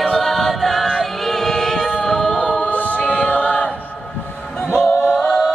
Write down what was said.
Да і сушила.